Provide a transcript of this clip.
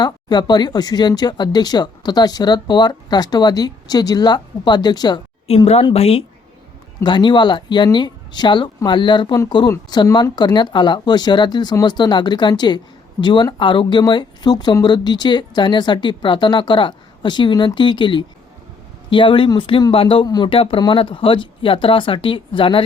व्यापारी असोसिएशनचे अध्यक्ष तथा शरद पवार राष्ट्रवादीचे जिल्हा उपाध्यक्ष इम्रानभाई घानीवाला यांनी शाल माल्यार्पण करून सन्मान करण्यात आला व शहरातील समस्त नागरिकांचे जीवन आरोग्यमय, सुख समृद्धीचे जाण्यासाठी प्रार्थना करा अशी विनंतीही केली. यावेळी मुस्लिम बांधव मोठ्या प्रमाणात हज यात्रासाठी जाणारे.